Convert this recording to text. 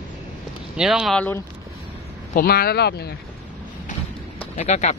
นี่ต้องรอลุ้น ผมมาแล้วรอบหนึ่งอะ แล้วก็กลับ